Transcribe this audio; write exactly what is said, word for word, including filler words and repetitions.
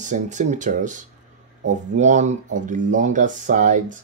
Centimeters of one of the longer sides.